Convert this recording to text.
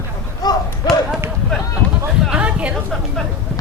아, 괴롭.